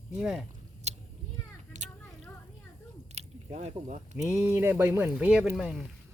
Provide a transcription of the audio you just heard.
นี่ไหม ใช่ผมเหรอ นี่ได้ใบเหมือนเพี้ยเป็นไหม